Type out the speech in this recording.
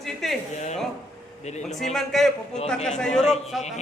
City. Oh. Magsiman kayo, pupunta ka sa Europe, South.